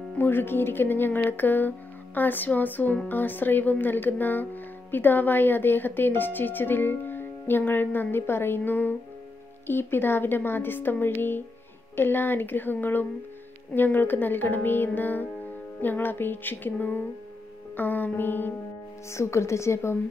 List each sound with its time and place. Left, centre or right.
0.2 s speech: left
19.0 s a woman's voice: left